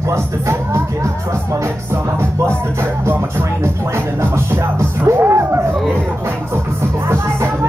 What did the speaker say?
Bust the flip, you can trust my lips, I'ma bust the trip. I'm a train and plane and I'ma shout the street. Yeah, complain, talking superficial.